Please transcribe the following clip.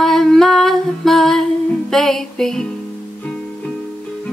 My, baby.